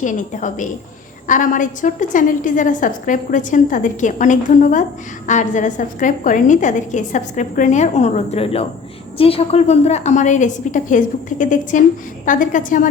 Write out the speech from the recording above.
নিতে হবে। আর আমার এই ছোট্ট চ্যানেলটি যারা সাবস্ক্রাইব করেছেন তাদেরকে অনেক ধন্যবাদ, আর যারা সাবস্ক্রাইব করেননি তাদেরকে সাবস্ক্রাইব করে নেওয়ার অনুরোধ রইল। যে সকল বন্ধুরা আমার এই রেসিপিটা ফেসবুক থেকে দেখছেন তাদের কাছে আমার